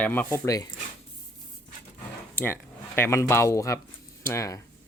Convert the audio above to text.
ถมมาครบเลย เนี่ย แต่มันเบาครับ